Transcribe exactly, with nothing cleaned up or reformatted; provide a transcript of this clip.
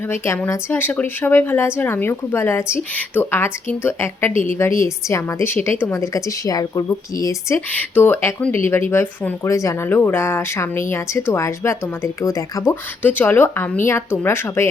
সবাই কেমন আছো? আশা করি সবাই ভালো আছো আর আমিও খুব ভালো আছি। তো আজ কিন্তু একটা ডেলিভারি এসছে আমাদের, সেটাই তোমাদের কাছে শেয়ার করব কি এসছে। তো এখন delivery boy phone করে জানালো ওরা সামনেই আছে, তো আসবে আর তোমাদেরকেও দেখাবো। তো চলো আমি আর তোমরা সবাই।